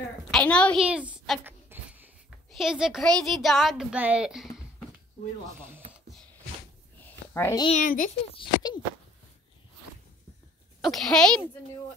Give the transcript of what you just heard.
I know he's a crazy dog, but we love him. Right? And this is Finn. Okay. Needs a new